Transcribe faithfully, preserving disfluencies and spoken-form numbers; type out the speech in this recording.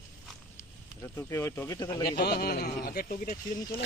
এটা তোকে ওই টগিটাতে লাগিয়েছে। আগের টগিটা ছিঁড়ে নিয়ে চলে।